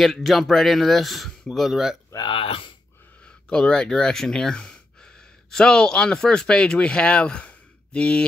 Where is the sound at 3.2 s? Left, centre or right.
Centre.